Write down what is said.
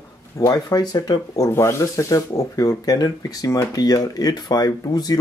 Wi-Fi setup or wireless setup of your Canon Pixma TR8520